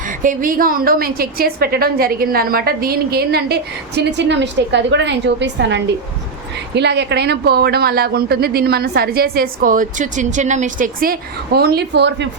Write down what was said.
హెవీగా ఉండవు. మేము చెక్ చేసి పెట్టడం జరిగింది అనమాట. దీనికి ఏంటంటే చిన్న చిన్న మిస్టేక్, అది కూడా నేను చూపిస్తానండి. ఇలాగ ఎక్కడైనా పోవడం అలాగ ఉంటుంది. దీన్ని మనం సరి చేసేసుకోవచ్చు. చిన్న చిన్న మిస్టేక్స్. ఓన్లీ 450.